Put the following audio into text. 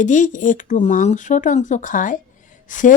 এদিক একটু মাংস টাংস খায় সে।